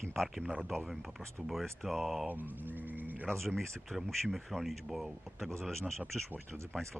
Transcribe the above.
Parkiem Narodowym po prostu, bo jest to raz, że miejsce, które musimy chronić, bo od tego zależy nasza przyszłość, drodzy Państwo.